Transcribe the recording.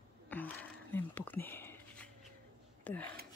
Nimpok ni. Ito.